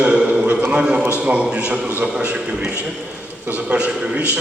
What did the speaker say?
Виконання обласного бюджету за перше півріччя, то за перше півріччя.